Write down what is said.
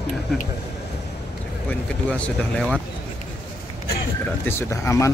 Checkpoint kedua sudah lewat, berarti sudah aman.